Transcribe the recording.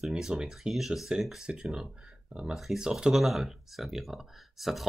D'une isométrie, je sais que c'est une matrice orthogonale, c'est-à-dire ça